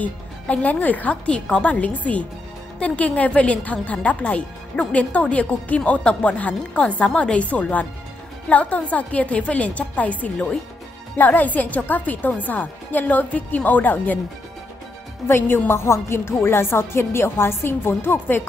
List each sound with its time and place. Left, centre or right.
0.0 s a woman's voice: left
15.2 s a woman's voice: left